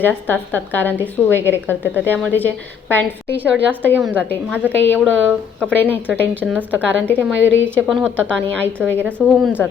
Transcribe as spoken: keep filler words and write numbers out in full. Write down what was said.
जास्त असतात, कारण ते सू वगैरे करते, तर त्यामुळे जे pant T shirt जास्त घेऊन जाते. माझं काही एवढं कपडे न्यायचं टेन्शन नसतं, कारण तिथे मयुरीचे पण होतात आणि आईचं वगैरे असं होऊन जातं.